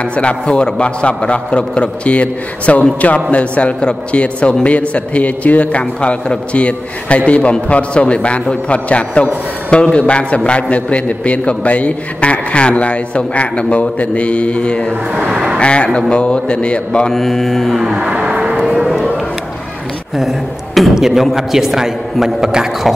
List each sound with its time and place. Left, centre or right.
0.0 s a man's voice: left
17.1 s mantra: centre
17.9 s a sound: right
20.2 s a man's voice: centre